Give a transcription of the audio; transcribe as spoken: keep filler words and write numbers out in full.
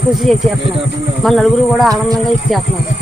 కృషి చేసేస్తున్నాం. మన నలుగురు కూడా ఆనందంగా ఇచ్చేస్తున్నాం.